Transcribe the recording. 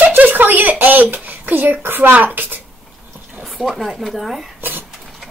Should just call you Egg, because you're cracked. Fortnite, my guy.